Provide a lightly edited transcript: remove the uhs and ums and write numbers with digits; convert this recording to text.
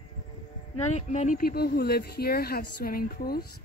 Many, many people who live here have swimming pools.